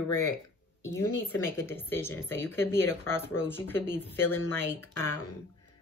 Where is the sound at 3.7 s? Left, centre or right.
Right.